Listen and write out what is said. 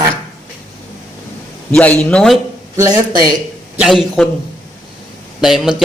ใหญ่น้อยแล้วแต่ใจคน แต่มันจะ